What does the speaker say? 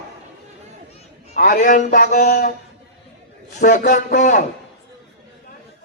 Aryan Bagul, second call.